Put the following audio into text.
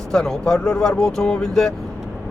Tane hoparlör var bu otomobilde.